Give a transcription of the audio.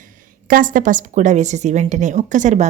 కాస్త పసుపు కూడా వేసేసి వెంటనే ఒక్కసారి బాగా.